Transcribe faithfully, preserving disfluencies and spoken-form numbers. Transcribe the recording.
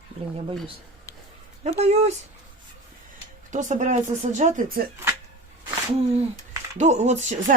Блін, я боюсь. Я боюсь. Хто собирається саджати, це. М, До, от щ- зараз.